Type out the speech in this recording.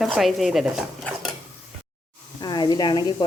Fry ചെയ്തെടുക്കാം. ഇതിലാണെങ്കിൽ.